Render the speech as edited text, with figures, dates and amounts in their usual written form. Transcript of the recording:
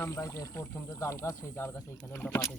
আমরা এই যে প্রথম যে জাল গাছ, সেই জাল গাছ এইখানে আমরা পাতে।